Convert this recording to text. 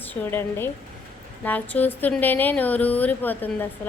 చూడండి, నాకు చూస్తుంటేనే నోరు ఊరిపోతుంది అసలు.